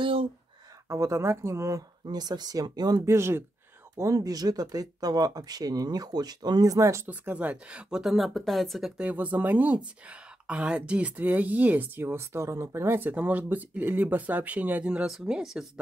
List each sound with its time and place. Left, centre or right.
0.8 s speech: right
2.0 s speech: right
3.1 s speech: right
3.9 s speech: right
7.1 s a woman's voice: right
8.0 s speech: centre
9.0 s a woman's voice: right